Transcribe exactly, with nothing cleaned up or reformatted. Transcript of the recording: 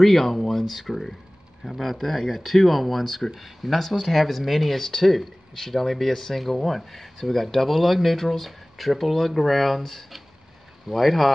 Three on one screw. How about that? You got two on one screw. You're not supposed to have as many as two. It should only be a single one. So we got double lug neutrals, triple lug grounds, white hot.